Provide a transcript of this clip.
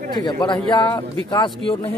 ठीक है, बड़हिया विकास की ओर नहीं।